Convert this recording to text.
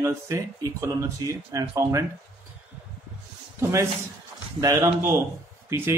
से इक्वल होना चाहिए एंड कॉन्ग्रुएंट। तो मैं इस डायग्राम को पीछे।